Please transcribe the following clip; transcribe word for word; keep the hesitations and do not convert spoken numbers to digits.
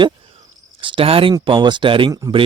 Steering, power steering, break.